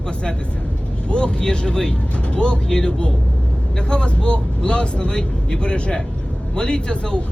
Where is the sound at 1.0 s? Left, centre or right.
Left.